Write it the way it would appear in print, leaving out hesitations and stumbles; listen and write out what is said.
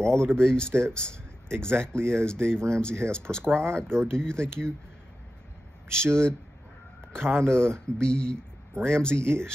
All of the baby steps exactly as Dave Ramsey has prescribed, or do you think you should kind of be Ramsey-ish?